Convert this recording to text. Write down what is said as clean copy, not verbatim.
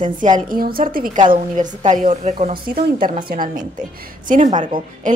Y un certificado universitario reconocido internacionalmente. Sin embargo, el